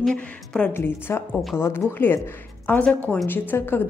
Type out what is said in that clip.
Продлится около 2 лет, а закончится, когда